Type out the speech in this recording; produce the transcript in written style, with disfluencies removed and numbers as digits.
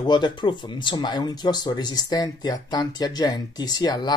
Waterproof, insomma è un inchiostro resistente a tanti agenti, sia all'acqua.